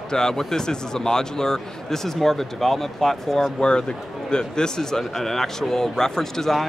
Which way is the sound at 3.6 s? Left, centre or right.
Left.